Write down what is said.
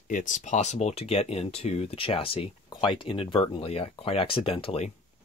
It's possible to get into the chassis quite inadvertently, quite accidentally.